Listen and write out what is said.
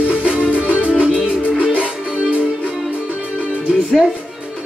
Jesus.